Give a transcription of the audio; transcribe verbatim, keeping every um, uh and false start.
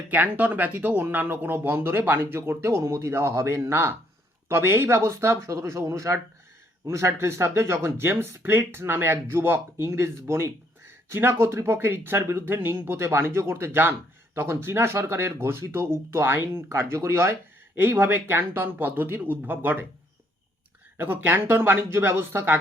Canton ব্যতীত অন্যান্য কোনো বন্দরে বাণিজ্য করতে অনুমতি দেওয়া হবে না। তবে এই ব্যবস্থা সতেরোশো উনষাট উনষাট খ্রিস্টাব্দে যখন জেমস ফ্লিট নামে এক যুবক ইংরেজ বণিক চীনা কর্তৃপক্ষের ইচ্ছার বিরুদ্ধে নিংপোতে বাণিজ্য করতে যান, তখন চীনা সরকারের ঘোষিত উক্ত আইন কার্যকরী হয়। এইভাবে ক্যান্টন পদ্ধতির উদ্ভব ঘটে। দেখো, ক্যান্টন বাণিজ্য ব্যবস্থা কাকে